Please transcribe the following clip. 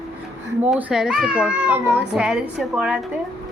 মৌ sir এসে পড়। মৌ sir এসে পড়াতে।